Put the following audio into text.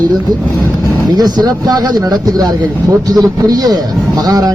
இருந்து மிக சிறப்பாக அதை நடத்துகிறார்கள். போற்றுதலுக்குரிய மகாராணி.